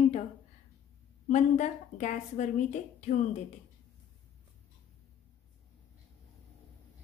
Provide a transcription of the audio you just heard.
मंद गॅसवर मी ते ठेवून देते.